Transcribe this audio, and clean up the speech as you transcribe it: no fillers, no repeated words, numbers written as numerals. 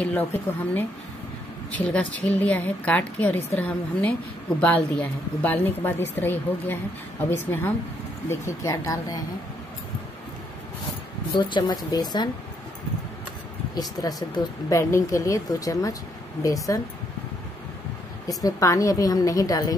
लौकी को हमने छिलका छील लिया है काट के और इस तरह हमने उबाल दिया है। उबालने के बाद इस तरह ये हो गया है। अब इसमें हम देखिए क्या डाल रहे हैं, 2 चम्मच बेसन, इस तरह से 2 बाइंडिंग के लिए 2 चम्मच बेसन। इसमें पानी अभी हम नहीं डालेंगे।